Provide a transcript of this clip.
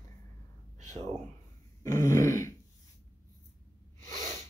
So,